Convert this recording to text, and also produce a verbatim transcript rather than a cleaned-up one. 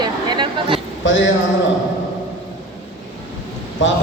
పదిహేను వందలు. పాప.